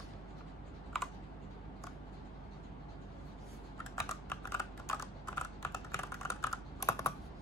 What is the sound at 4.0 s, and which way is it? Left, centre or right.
Typing, centre.